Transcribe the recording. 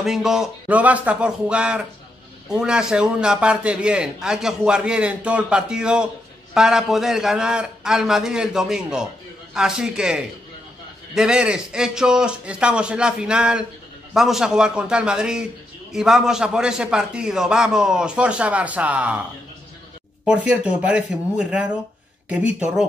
Domingo no basta por jugar una segunda parte bien, hay que jugar bien en todo el partido para poder ganar al Madrid el domingo. Así que, deberes hechos, estamos en la final, vamos a jugar contra el Madrid y vamos a por ese partido. ¡Vamos! ¡Forza Barça! Por cierto, me parece muy raro que Vitor Roque